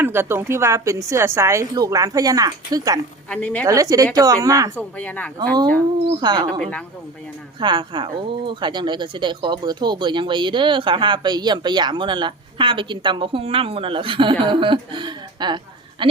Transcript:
ก็ตรงที่ว่าเป็นเสื้อสายลูกหลานพญานาคคือกัน อันนี้แม่ ก็เลยสิได้จองมา แม่ก็เป็นร่างทรงพญานาคคือกัน โอ้ จ้ะ ค่ะ แม่ก็เป็นร่างทรงพญานาค ค่ะค่ะโอ้ค่ะจังไดก็สิได้ขอเบอร์โทรเบอร์หยังไว้อยู่เด้อค่ะหาไปเยี่ยมไปยามมื้อนั่นล่ะหาไปกินตำบักหุ่งนำมื้อนั่นล่ะค่ะ จ้ะ ค่ะ อัน